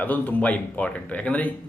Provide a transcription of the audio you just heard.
ಅದೊಂದು ತುಂಬ ಇಂಪಾರ್ಟೆಂಟ್. ಯಾಕಂದರೆ